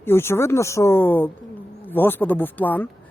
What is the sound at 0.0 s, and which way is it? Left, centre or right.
Speech, centre.